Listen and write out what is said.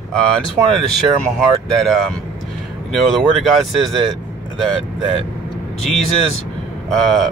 I just wanted to share my heart that, you know, the Word of God says that Jesus